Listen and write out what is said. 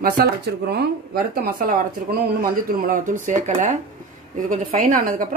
மசாலா அரைச்சிருக்கிறோம், வறுத்த மசாலா அரைச்சிருக்கணும். இன்னும் மஞ்சத்தூள் மிளகாத்தூள் சேர்க்கலை. இது கொஞ்சம் ஃபைன் ஆனதுக்கப்புறம்.